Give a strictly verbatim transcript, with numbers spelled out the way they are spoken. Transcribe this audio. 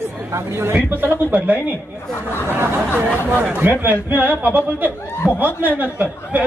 फिर पता चला कुछ बदला ही नहीं। मैं ट्वेल्थ में आया, पापा बोलते बहुत मेहनत कर।